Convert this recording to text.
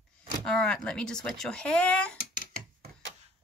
All right, let me just wet your hair.